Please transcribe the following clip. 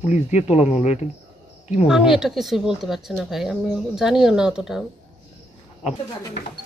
Police দিয়ে তোলানো হলো, এটা কি মনে হয়? আমি এটা কিছুই বলতে পারছি না ভাই, আমি জানিও না অতটা।